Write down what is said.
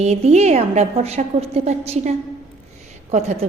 দিয়ে আমরা ভরসা করতে পারছি না। কথা তো।